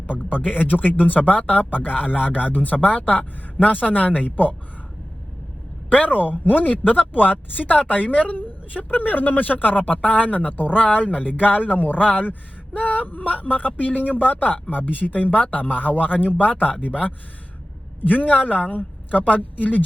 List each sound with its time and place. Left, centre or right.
0.9 s speech: left
6.4 s a woman's voice: left